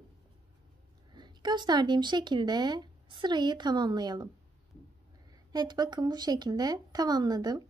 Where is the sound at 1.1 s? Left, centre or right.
Centre.